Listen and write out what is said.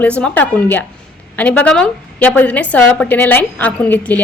माप टाकून घ्या. आणि बघा मग या पद्धतीने सरळ पट्टीने लाईन आखून घेतलेली.